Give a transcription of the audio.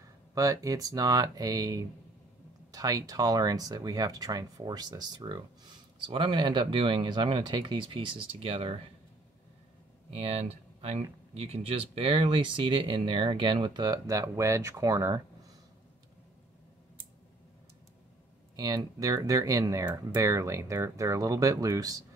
But it's not a tight tolerance that we have to try and force this through. So what I'm going to end up doing is I'm going to take these pieces together, and you can just barely seat it in there, again with that wedge corner. And they're in there, barely. They're a little bit loose.